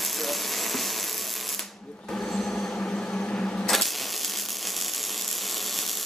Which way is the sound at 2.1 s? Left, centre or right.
Left.